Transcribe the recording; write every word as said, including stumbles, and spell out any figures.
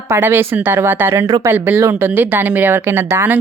పడవేసిన తర్వాత రెండు రూపాయల బిల్లు ఉంటుంది, దాన్ని మీరు ఎవరికైనా దానం.